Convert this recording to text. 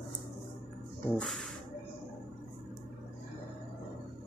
Oof.